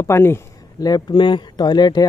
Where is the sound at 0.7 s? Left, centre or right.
Left.